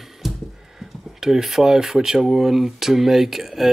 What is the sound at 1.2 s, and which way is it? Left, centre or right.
Speech, centre.